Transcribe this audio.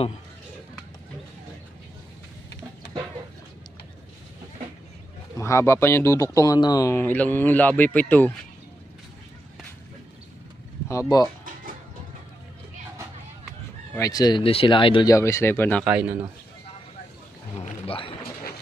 Mahaba pa niya duduktong ano, ilang labay pa ito. Haba. Alright, so doon sila Idol Japer Sniper nakain ano. Oh, diba?